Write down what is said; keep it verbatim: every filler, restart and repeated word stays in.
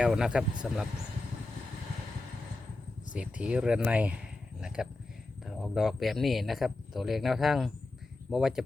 วนะครับสำหรับ เศรษฐีเรือนในนะครับถ้าออกดอกแบบนี้นะครับ ตัวเลขแนวทาง บ่ว่าจะ